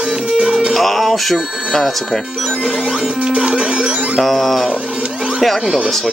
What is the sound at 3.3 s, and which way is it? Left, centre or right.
Music, right.